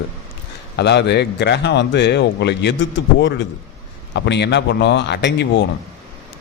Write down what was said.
அதாவது கிரகம் வந்து உங்களை எதிர்த்து போரிடுது. அப்போ நீங்கள் என்ன பண்ணணும்? அடங்கி போகணும்.